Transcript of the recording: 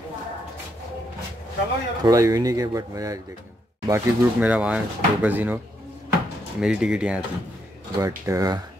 थोड़ा यूनिक है बट मज़ा आया देखने में। बाकी ग्रुप मेरा वहाँ है दो कज़िनो, मेरी टिकट यहाँ थी बट।